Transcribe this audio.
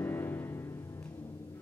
(no speech)